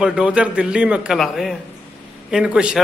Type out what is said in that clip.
Bulldozer Delhi में खिला रहे हैं, इनको।